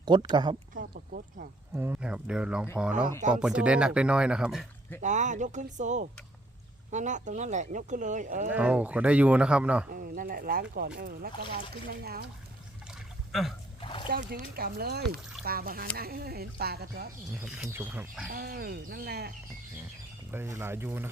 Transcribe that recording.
กดกะครับ ค่ะปรากฏค่ะ ครับเดี๋ยวลองพอแล้วปอเปิ่นจะได้หนักได้น้อยนะครับ จ้ายกขึ้นโซนั่นนะตรงนั้นแหละ ยกขึ้นเลย เออ เอาก็ได้อยู่นะครับเนาะ เออ นั่นแหละล้างก่อน เออ แล้วก็วางขึ้นยาวๆ เจ้ายืนกำเลยป่าบาหานะเห็นป่ากระจก นี่ครับท่านผู้ชมครับ เออ นั่นแหละ ได้หลายอยู่นะ